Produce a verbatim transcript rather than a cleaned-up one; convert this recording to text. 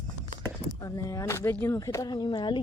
અને આની બેજીનું ખેતર છે ને એમાં હાલી.